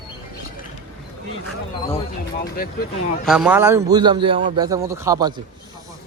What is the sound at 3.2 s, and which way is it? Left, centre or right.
A man's voice, centre.